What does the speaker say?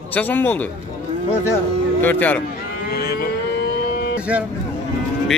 Necha so'm bo'ldi? 4,5. 4,5. 5,5.